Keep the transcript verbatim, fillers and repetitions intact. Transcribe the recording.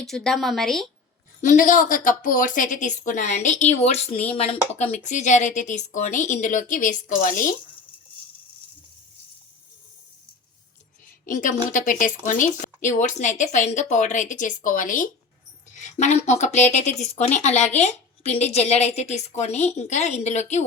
చూద్దామా మరి. ముందుగా ఒక కప్పు ఓట్స్ అయితే తీసుకున్నానండి. ఈ ఓట్స్ని మనం ఒక మిక్సీ జార్ అయితే తీసుకొని ఇందులోకి వేసుకోవాలి. ఇంకా మూత పెట్టేసుకొని ఈ ఓట్స్ని అయితే ఫైన్గా పౌడర్ అయితే చేసుకోవాలి. మనం ఒక ప్లేట్ అయితే తీసుకొని అలాగే పిండి జల్లెడైతే తీసుకొని ఇంకా ఇందులోకి.